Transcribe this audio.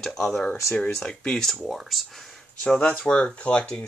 To other series like Beast Wars. So that's where collecting